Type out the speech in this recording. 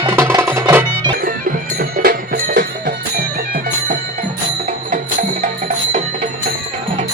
(no speech)